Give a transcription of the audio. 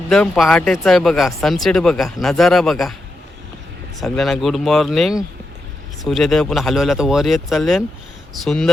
एकदम पहाटेचा आहे बघा, सनसेट बघा, नजारा बघा. सगळ्यांना गुड मॉर्निंग. सूर्यदेव पण हलवला तर वर येत चालले. सुंदर.